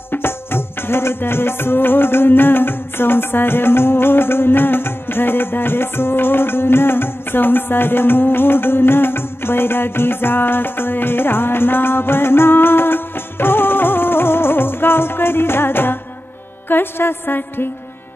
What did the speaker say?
घरदार सोडून संसार मोडून, घरदार सोडून संसार मोडून, बैरागी जातोय रानावना. ओ गावकरी दादा कशासाठी?